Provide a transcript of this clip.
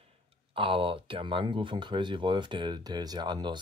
Aber der Mango von Crazy Wolf, der ist ja anders.